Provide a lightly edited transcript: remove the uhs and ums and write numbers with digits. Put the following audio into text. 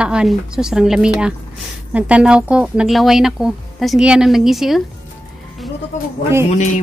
Taan. Sus rang lamia. Nagtanaw ko, naglaway na ko. Tas giyan ang nagisi eh. Muna.